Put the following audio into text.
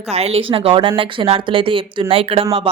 కాయలు వేసిన గౌడన్న క్షణార్థులు అయితే చెప్తున్నా. ఇక్కడ మా.